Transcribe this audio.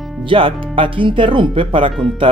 Jack aquí interrumpe para contar